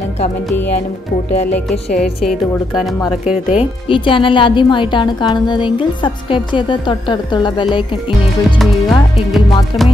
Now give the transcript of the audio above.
Comment ചെയ്യാനും കൂട്ടുകാരിലേക്ക് share ചെയ്ത് കൊടുക്കാനും മറക്കരുതേ. ഈ ചാനൽ ആദ്യമായിട്ടാണ് കാണുന്നതെങ്കിൽ സബ്സ്ക്രൈബ് ചെയ്ത് തൊട്ടടുത്തുള്ള bell icon enable ചെയ്യുക. എങ്കിൽ മാത്രമേ